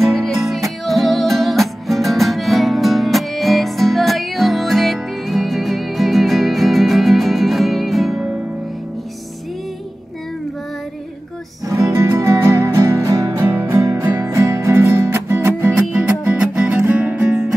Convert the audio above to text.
Precios merezca yo de ti. Y sin embargo sigues unido a mi existencia.